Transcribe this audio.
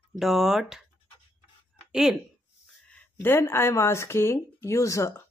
dot in. Then I am asking user.